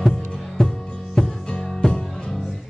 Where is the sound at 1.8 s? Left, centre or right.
Centre.